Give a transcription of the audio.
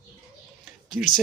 Girsek.